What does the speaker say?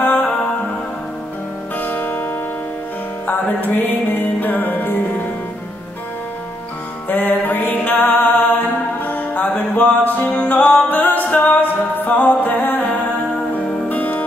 I've been dreaming of you every night. I've been watching all the stars that fall down.